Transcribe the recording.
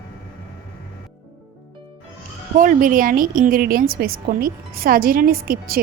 Whole biryani ingredients వేసుకోండి. సాజీరాని skip.